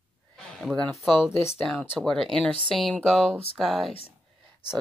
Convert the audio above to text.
And we're going to fold this down to where the inner seam goes, guys. So